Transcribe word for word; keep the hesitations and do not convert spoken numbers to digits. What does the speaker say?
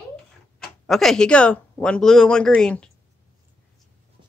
Okay, here you go. One blue and one green.